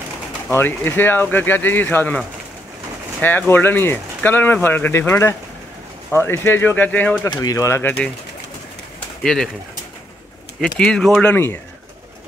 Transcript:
और इसे आप क्या कहते हैं जी, साधना है, गोल्डन ही है, कलर में फ़र्क डिफरेंट है। और इसे जो कहते हैं वो तस्वीर वाला कहते हैं। ये देखें, ये चीज़ गोल्डन ही है।